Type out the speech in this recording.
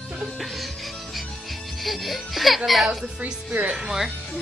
It allows the free spirit more.